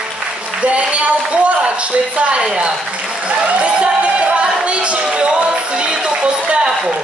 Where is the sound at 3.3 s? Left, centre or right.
Right.